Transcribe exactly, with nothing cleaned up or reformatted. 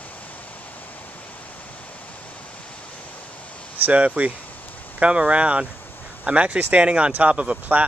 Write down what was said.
So if we come around, I'm actually standing on top of a platform.